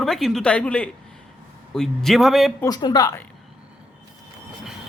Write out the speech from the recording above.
কিন্তু তাই বলে ওই যেভাবে প্রশ্নটা।